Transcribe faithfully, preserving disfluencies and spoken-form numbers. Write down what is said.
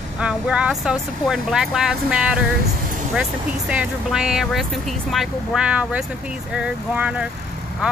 Um, we're also supporting Black Lives Matters. Rest in peace, Sandra Bland. Rest in peace, Michael Brown. Rest in peace, Eric Garner.